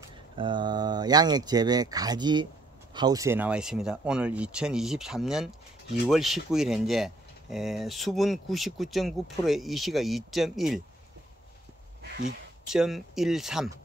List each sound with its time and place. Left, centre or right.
0.0 s speech: centre
12.0 s a sound: right
12.6 s speech: centre